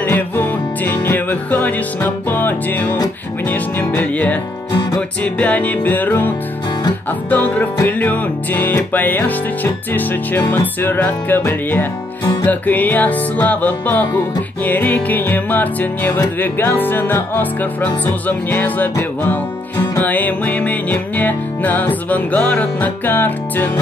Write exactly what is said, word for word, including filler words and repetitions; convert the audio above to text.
Голливуде не выходишь на подиум в нижнем белье, у тебя не берут автографы люди, и поешь ты чуть тише, чем Монсеррат Кабалье. Так и я, слава богу, ни Рики, ни Мартин не выдвигался на Оскар, французам не забивал. Моим именем не назван город на карте.